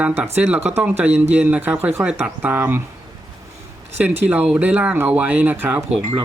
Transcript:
การตัดเส้นเราก็ต้องใจเย็นๆนะครับ ค่อยๆตัดตาม เส้นที่เราได้ร่างเอาไว้นะครับผมเรา